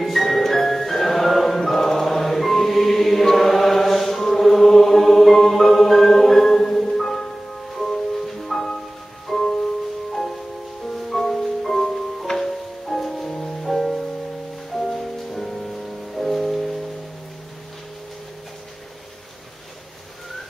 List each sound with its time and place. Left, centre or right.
0.0 s music: centre
8.3 s music: centre
10.9 s music: centre
13.3 s music: left
13.6 s music: centre